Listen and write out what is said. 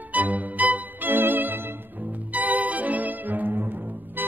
(no speech)